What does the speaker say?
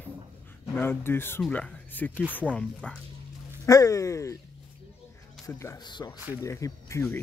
Mais en dessous là, ce qu'il faut en bas. Hey! C'est de la sorcellerie pure.